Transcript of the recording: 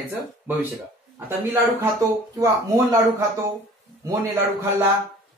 भविष्यकाळ. आता मी लाडू खातो किंवा मोहन लाडू खातो, मोहनने लाडू खाल्ला.